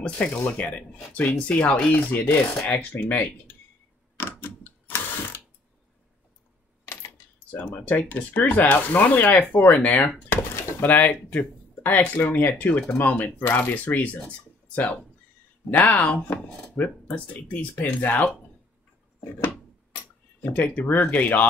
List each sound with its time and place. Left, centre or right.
0.0 s speech: centre
4.2 s mechanisms: left
7.5 s speech: left
20.5 s speech: left